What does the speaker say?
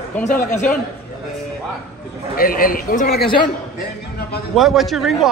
¿Cómo se llama la canción? ¿Cómo se llama la canción? What's your ring walk?